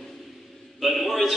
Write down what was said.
But Moritz